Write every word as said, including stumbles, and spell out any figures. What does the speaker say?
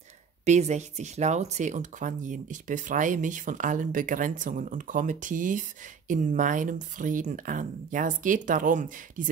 B sechzig, Lao Tse und Kuan Yin. Ich befreie mich von allen Begrenzungen und komme tief in meinem Frieden an. Ja, es geht darum, diese